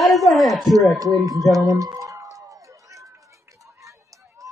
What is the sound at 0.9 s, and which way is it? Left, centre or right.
Speech, right.